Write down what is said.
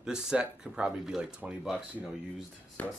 This set could probably be like 20 bucks, you know, used. So that's